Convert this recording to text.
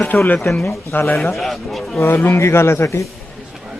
ठेवले त्यांनी घालायला, लुंगी घालायसाठी.